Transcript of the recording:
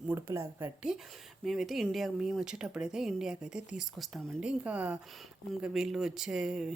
ముడుపులాగా కట్టి మేమైతే ఇండియా, మేము వచ్చేటప్పుడైతే ఇండియాకి అయితే తీసుకొస్తామండి. ఇంకా ఇంకా వీళ్ళు వచ్చే.